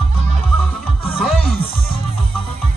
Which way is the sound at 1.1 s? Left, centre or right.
Centre.